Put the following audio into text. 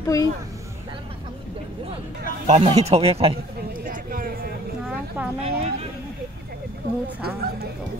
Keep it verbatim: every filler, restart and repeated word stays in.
Pui. Pa mai thau ya khai. Na pa mai. Lu cha.